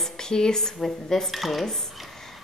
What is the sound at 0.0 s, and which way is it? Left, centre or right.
Speech, centre.